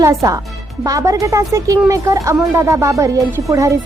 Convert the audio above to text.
खुलासा. बाबर गटाचे किंगमेकर अमोलदादा बाबर यांची पुढारी.